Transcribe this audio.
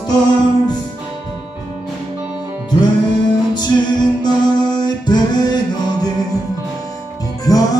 Stars, drenching my pain again.